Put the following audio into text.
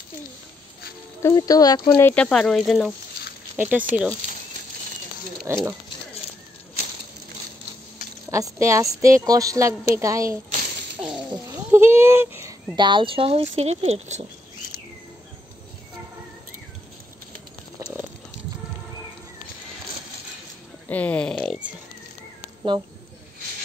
তুমি তো এখন এইটা পারো, এই যে নাও, এটা ছিঁড়ো, নাও। আস্তে আস্তে, কষ লাগবে গায়ে। ডাল সহই ছিঁড়ে ফেলছো। এই যে নাও।